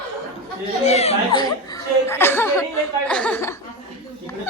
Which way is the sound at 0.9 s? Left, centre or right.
Centre.